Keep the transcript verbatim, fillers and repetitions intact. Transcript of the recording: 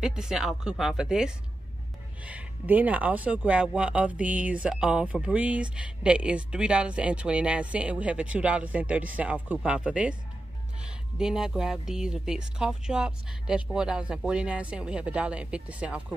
fifty cent off coupon for this. Then I also grabbed one of these um, Febreze that is three dollars and twenty-nine cents, and we have a two dollars and thirty cents off coupon for this. Then I grabbed these Vicks cough drops. That's four dollars and forty-nine cents. We have a dollar and fifty cent off coupon.